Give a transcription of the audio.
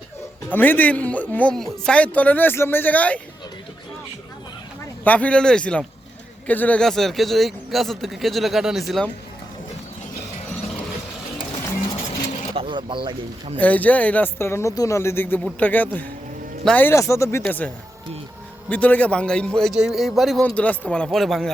আমি দিন সাইড তলে লয়ে আসলাম না, এই জায়গায় রাফিলে লয়ে এসেছিলাম খেজুরের গাছের খেজুর, এই গাছের থেকে খেজুরের কাটা নিয়েছিলাম। এই যে এই রাস্তাটা নতুন আলি দিক দিয়ে ভুট্টা খেত না, এই রাস্তা তো ভিতরে আছে, ভিতরে গিয়ে ভাঙ্গা। এই যে এই বাড়ি পর্যন্ত রাস্তা ভালো, পরে ভাঙ্গা।